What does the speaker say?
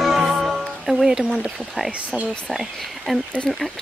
A weird and wonderful place, I will say. There's an